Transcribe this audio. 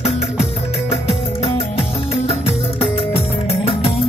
(no speech)